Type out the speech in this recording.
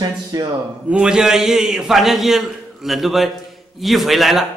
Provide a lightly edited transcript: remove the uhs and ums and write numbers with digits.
我就一反正一人都不一回来了。